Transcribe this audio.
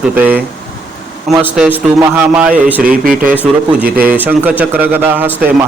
तुते. नमस्तेस्तु महामाये श्रीपीठे सुरपूजिते शंखचक्रगदाहस्ते.